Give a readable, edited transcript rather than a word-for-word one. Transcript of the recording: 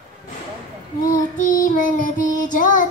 నీతి మనది.